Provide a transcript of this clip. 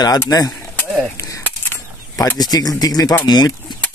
Né? É. Pai disse que tem que limpar muito.